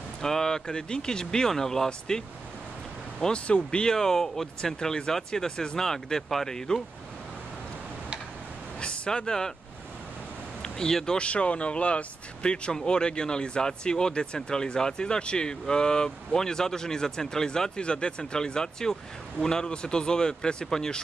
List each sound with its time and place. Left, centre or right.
0.2 s speech: centre
8.7 s a sound: centre
10.6 s speech: centre
11.1 s speech: left